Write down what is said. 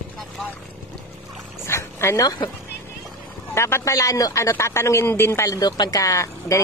Ano? Dapat pala, ano, tatanungin din pala do pagka ganito.